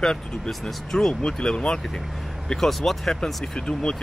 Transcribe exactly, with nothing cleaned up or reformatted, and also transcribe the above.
To do business through multi-level marketing. Because what happens if you do multi